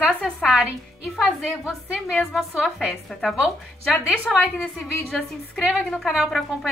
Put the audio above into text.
Acessarem e fazer você mesmo a sua festa, tá bom? Já deixa o like nesse vídeo, já se inscreva aqui no canal para acompanhar.